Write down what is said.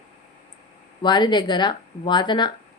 వారి దగ్గర వాదన.